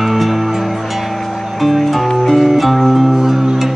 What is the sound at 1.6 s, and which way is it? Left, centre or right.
Music, centre.